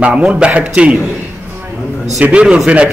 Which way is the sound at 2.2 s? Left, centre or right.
Centre.